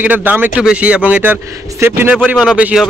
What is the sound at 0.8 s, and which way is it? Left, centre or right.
Speech, right.